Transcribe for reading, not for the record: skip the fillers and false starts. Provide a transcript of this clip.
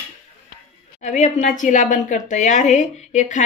अभी अपना चीला बनकर तैयार है। ये।